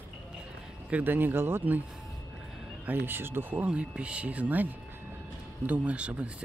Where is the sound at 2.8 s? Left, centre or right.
Right.